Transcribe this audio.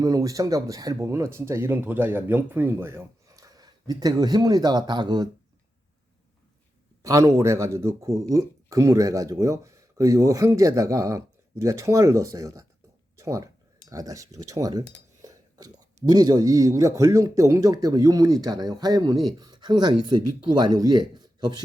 우리 시청자분들 잘 보면은 진짜 이런 도자기가 명품인 거예요. 밑에 그 해문에다가 다 그 반옥을 해가지고 넣고 금으로 해가지고요. 그리고 황제에다가 우리가 청화를 넣었어요. 다 또 청화를 아다시피 그 청화를. 문이죠. 이 우리가 건륭 때 옹정 때 보면 이 문이 있잖아요. 화해문이 항상 있어요. 밑굽 아니 위에 접시.